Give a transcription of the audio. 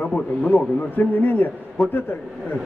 Работы много, но тем не менее, вот это.